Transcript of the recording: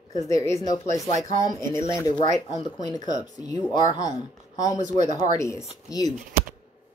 Because there is no place like home, and it landed right on the Queen of Cups. You are home. Home is where the heart is. You.